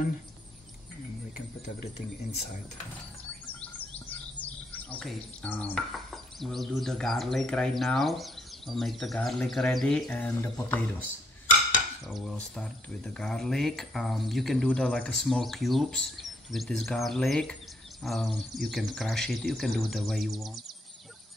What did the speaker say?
And we can put everything inside. Okay, we'll do the garlic right now. We'll make the garlic ready and the potatoes. So we'll start with the garlic. You can do the like a small cubes with this garlic. You can crush it. You can do it the way you want.